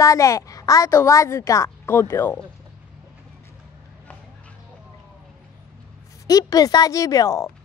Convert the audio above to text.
まであとわずか5秒。1分30秒。